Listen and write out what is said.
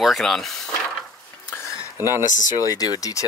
Working on, and not necessarily do a detailed.